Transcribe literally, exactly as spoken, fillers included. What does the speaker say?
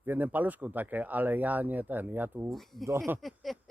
W jednym paluszku takie, ale ja nie ten, ja tu do,